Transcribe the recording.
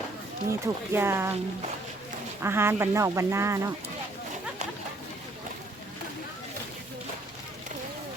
มีทุกอย่าง อาหารบ้านนอกบ้านนาเนาะ